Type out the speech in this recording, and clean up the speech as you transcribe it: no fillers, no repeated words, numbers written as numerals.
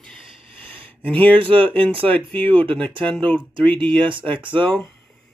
And here's an inside view of the Nintendo 3DS XL.